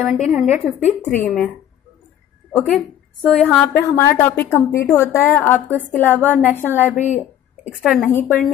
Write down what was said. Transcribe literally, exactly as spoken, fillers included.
Seventeen hundred fifty three में। Okay, सो यहाँ पे हमारा टॉपिक कंप्लीट होता है। आपको इसके अलावा national library extra नहीं पढ़नी।